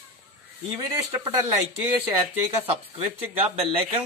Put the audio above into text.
ഈ വീഡിയോ ഇഷ്ടപ്പെട്ടാൽ ലൈക്ക് ചെയ്യുക, ഷെയർ ചെയ്യുക, സബ്സ്ക്രൈബ് ചെയ്യുക, ബെല്ലൈക്കൺ.